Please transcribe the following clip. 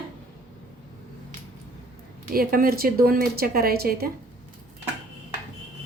एका मिरचीत दोन मिरच्या करायच्या त्या.